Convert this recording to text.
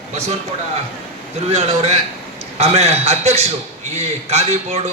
ಬಸವನಗೌಡ ತುರ್ವಿಹಾಳ್ ಅವರೇ, ಆಮೇಲೆ ಅಧ್ಯಕ್ಷರು ಈ ಖಾದಿ ಬೋರ್ಡು.